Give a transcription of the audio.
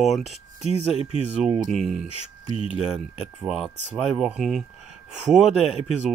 Und diese Episoden spielen etwa 2 Wochen vor der Episode.